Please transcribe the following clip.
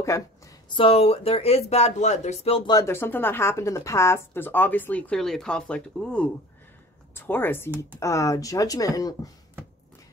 Okay. So there is bad blood. There's spilled blood. There's something that happened in the past. There's obviously clearly a conflict. Ooh, Taurus, judgment. And